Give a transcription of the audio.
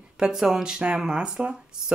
Подсолнечное масло,